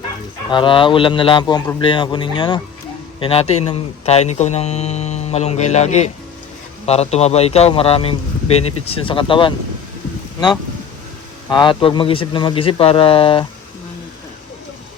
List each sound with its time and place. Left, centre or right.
0.5 s a man's voice: centre
11.4 s a man's voice: centre